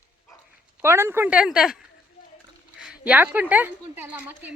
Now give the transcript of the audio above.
ಕೋಣನಕುಂಟೆ ಅಂತೆ. ಯಾವ ಕುಂಟೆ?